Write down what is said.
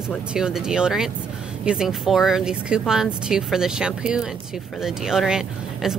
With 2 of the deodorants, using 4 of these coupons, 2 for the shampoo and 2 for the deodorant, as